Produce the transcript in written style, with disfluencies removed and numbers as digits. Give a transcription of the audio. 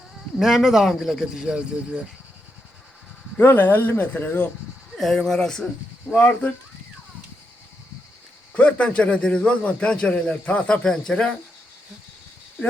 Mehmet ağamgile gideceğiz dediler. Öyle 50 metre yok evin arası vardık. Kör pencere deriz o zaman, pencereler tahta pencere.